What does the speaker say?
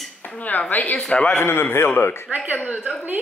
Ja, wij eerst. Ja, wij vinden hem heel leuk. Wij kennen het ook niet.